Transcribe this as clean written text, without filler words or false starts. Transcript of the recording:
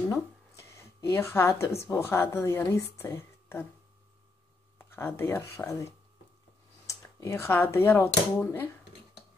Iyo qaado cusbo, qaadada yariista ah, tan qaado yar adi, iyo qaado yaroo tuun ah.